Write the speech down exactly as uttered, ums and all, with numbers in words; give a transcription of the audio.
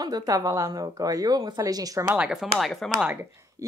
Quando eu tava lá no Coyuma, eu falei, gente, forma larga, forma larga, forma larga. E